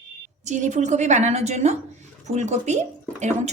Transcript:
Chilli ফুলকপি বানানোর জন্য ফুলকপি এরকম।